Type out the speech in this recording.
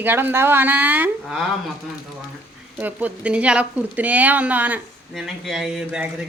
ఇక్కడ ఉందా వాన? మొత్తం అంతా వాన. పొద్దునుంచి అలా కుర్తూనే ఉందా వాన. నిన్న బేకరీ.